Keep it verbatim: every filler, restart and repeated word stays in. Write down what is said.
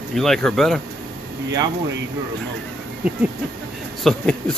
You like her better? Yeah, I want to eat her the most. So,